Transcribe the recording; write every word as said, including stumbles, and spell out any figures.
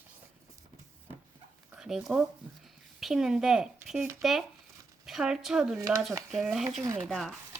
그리고 피는데 필 때 펼쳐 눌러 접기를 해줍니다.